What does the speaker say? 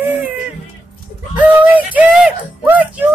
Oh my God! What you